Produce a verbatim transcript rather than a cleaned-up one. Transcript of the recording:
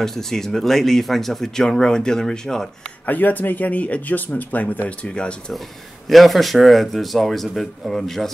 Most of the season, but lately you find yourself with John Rowe and Dylan Richard. Have you had to make any adjustments playing with those two guys at all? Yeah, for sure. There's always a bit of an adjustment.